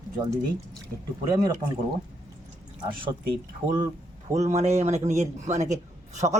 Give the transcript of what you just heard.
জল দিয়ে দিই, একটু পরে আমি রোপণ করবো। আর সত্যি ফুল ফুল মানে মানে নিজের মানে কি সকাল।